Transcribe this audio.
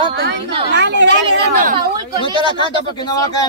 Dale, dale, dale. No te la canto porque no va a caer.